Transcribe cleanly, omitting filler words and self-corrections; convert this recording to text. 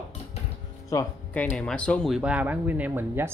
Rồi, cây này mã số 13 bán với anh em mình giá.